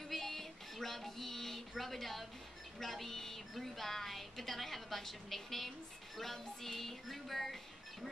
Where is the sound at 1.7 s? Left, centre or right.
Centre.